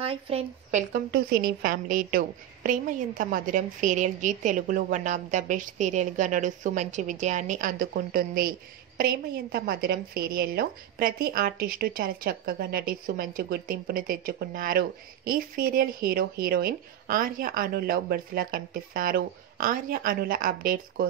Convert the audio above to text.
Hi friends, welcome to Cine Family 2. Prema Entha Madhuram serial Zee తెలుగులో one of the best సీరియల్గా నడుస్తూ మంచి విజయాన్ని అందుకుంటుంది. ప్రేమ ఎంత మధురం సీరియల్లో ప్రతి ఆర్టిస్టు చాలా చక్కగా నటిస్తూ మంచి గుర్తింపును తెచ్చుకున్నారు. ఈ serial hero heroine Arya Anu love బర్డ్స్లా కనిపిస్తారు. ఆర్య అనుల అప్డేట్స్ కోసం.